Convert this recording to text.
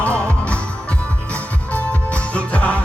To tak.